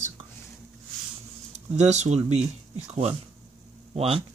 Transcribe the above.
This will be equal 1.